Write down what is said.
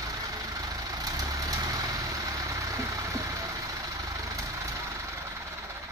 (no speech)